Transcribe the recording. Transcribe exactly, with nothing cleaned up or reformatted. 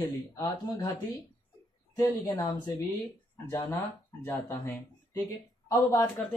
थैली, आत्मघाती थैली के नाम से भी जाना जाता है। ठीक है, अब बात करते हैं।